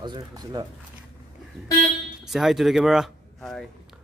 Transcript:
Say hi to the camera. Hi.